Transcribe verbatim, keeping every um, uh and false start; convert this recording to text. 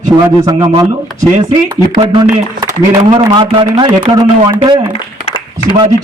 శివాజీ సంఘం వాళ్ళు చేసి ఇప్పటి నుండి మీరెవ్వరు మాట్లాడినా ఎక్కడున్నావు అంటే శివాజీ.